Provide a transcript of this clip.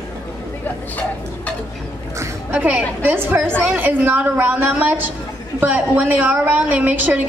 Okay, this person is not around that much, but when they are around, they make sure to